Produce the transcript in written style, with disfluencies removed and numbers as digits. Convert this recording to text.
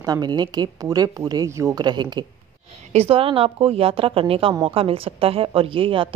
मिलने के पूरे पूरे योग रहेंगे। इस दौरान आपको यात्रा करने का मौका मिल सकता है और ये यात्रा।